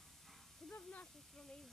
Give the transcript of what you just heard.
Chyba w naszą stronę jest.